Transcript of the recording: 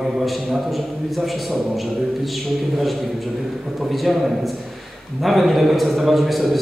Właśnie na to, żeby być zawsze sobą, żeby być człowiekiem wrażliwym, żeby być odpowiedzialnym, więc nawet nie do końca zdawaliśmy sobie